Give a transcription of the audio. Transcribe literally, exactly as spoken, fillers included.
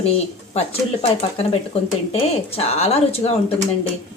పచ్చి ఉల్లిపాయ పక్కన పెట్టుకుని తింటే చాలా రుచిగా ఉంటుందండి.